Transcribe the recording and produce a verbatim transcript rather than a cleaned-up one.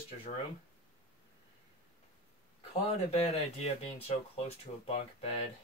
Sister's room. Quite a bad idea being so close to a bunk bed.